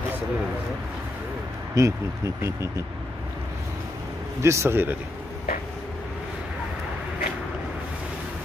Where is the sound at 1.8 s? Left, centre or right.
Right.